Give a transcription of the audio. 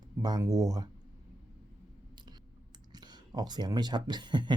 บางวัว ออกเสียงไม่ชัด